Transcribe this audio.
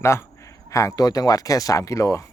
เนาะห่างตัวจังหวัดแค่ 3 กิโล